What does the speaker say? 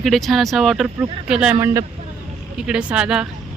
इकडे छान असा वॉटरप्रूफ केलाय मंडप, इकडे साधा.